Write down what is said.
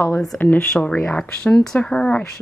Paula's initial reaction to her. I should